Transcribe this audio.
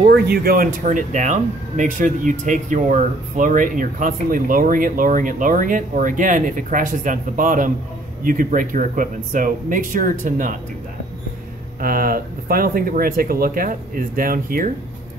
Before you go and turn it down, make sure that you take your flow rate and you're constantly lowering it, lowering it, lowering it, or again, if it crashes down to the bottom, you could break your equipment. So make sure to not do that. The final thing that we're going to take a look at is down here.